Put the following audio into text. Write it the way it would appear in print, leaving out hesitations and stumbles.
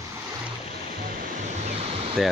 แต่